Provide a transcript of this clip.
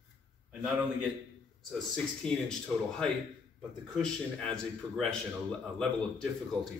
I not only get a 16-inch total height, but the cushion adds a progression, a level of difficulty.